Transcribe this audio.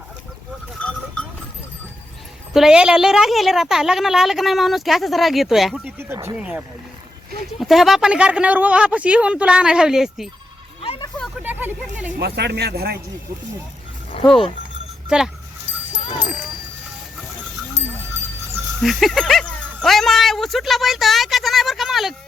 तुला यायला लय राग यायला राहता. लग्नाला आलं का नाही माणूस की असाच राग येतोय. कुठे तिथं ठेवून या पाहिजे. त्या बापाने कारखान्यावर वापस येऊन तुला आणायला लावली असती. मसाड म्या धरायची कुठे? हो, चला. ओय माय, सुटला बैल तर ऐकायचं नाही बरं का मालक.